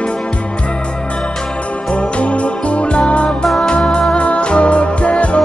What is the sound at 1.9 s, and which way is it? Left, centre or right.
Music, left.